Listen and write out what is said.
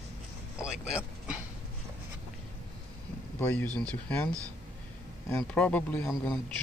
Like that, by using two hands, and probably I'm gonna